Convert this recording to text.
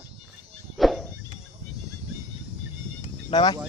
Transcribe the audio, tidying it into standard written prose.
ได้ไหม